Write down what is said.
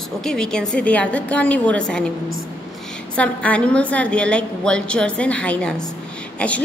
Okay, we can say they are the carnivorous animals. Some animals are there like vultures and hyenas. Actually,